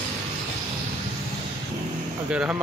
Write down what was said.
अगर हम।